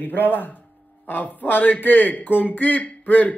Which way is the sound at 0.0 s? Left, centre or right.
Left.